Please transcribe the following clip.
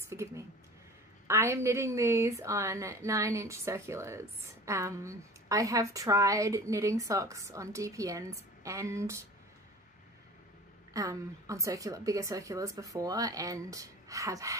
Forgive me. I am knitting these on 9-inch circulars. I have tried knitting socks on DPNs and on bigger circulars before, and have